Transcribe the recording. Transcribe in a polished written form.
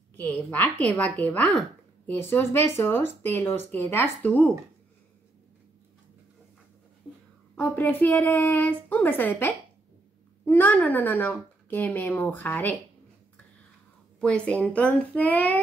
Que va, que va, que va. Esos besos te los quedas tú. ¿O prefieres un beso de pez? No, no, no, no, no, que me mojaré. Pues entonces.